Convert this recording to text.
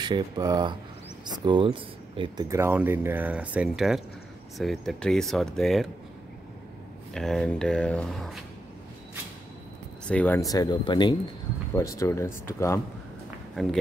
Shape schools with the ground in center, so with the trees are there, and see one side opening for students to come and get.